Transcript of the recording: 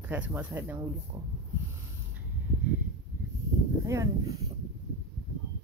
Kaya sumasakit ng ulo ko. Ayun.